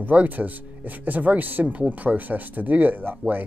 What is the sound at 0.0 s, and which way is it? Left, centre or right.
Speech, right.